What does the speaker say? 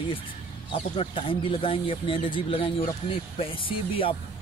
आप अपना टाइम भी लगाएंगे, अपनी एनर्जी भी लगाएंगे और अपने पैसे भी आप।